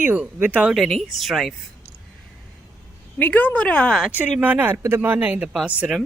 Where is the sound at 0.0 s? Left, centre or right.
Right.